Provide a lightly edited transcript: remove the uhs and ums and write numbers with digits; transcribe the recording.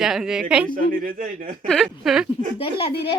જાવ છે કઈ. નિશાની રે જાય ને. જેટલા દી.